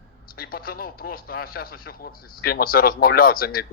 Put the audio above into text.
І пацанов просто, а зараз ось хлопці, з ким оце розмовляв, це мій.